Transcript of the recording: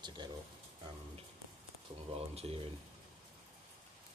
To get up and come volunteering.